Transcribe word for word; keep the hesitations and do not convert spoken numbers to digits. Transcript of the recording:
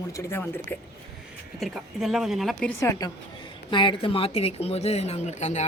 மூணு செடி தான் வந்திருக்கு கத்திரிக்காய். இதெல்லாம் கொஞ்சம் நல்லா பெருசாகட்டும். நான் எடுத்து மாற்றி வைக்கும்போது நான் உங்களுக்கு அந்த.